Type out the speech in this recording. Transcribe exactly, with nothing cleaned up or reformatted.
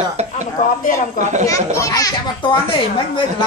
អមកកបទៀត អមកបទៀត ឯងចាប់អត់ទាន់ទេ មិនមើល។